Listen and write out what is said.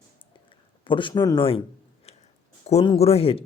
প্রশ্ন 9, কোন গ্রহের